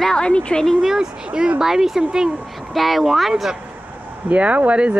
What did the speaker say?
Without any training wheels, you will buy me something that I want? Yeah, what is it?